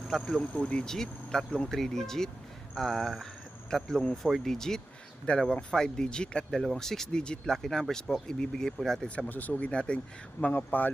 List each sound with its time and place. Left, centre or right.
0.1 s speech: centre
5.3 s speech: left
9.0 s speech: left
10.7 s speech: left